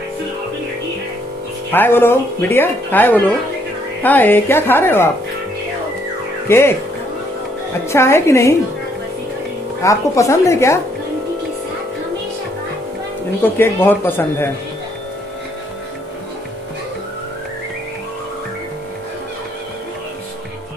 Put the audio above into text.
हाय बोलो बिटिया, हाय बोलो, हाय। क्या खा रहे हो आप? केक अच्छा है कि नहीं? आपको पसंद है क्या? इनको केक बहुत पसंद है।